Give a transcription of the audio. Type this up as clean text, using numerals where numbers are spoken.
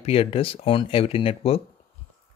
address on every network.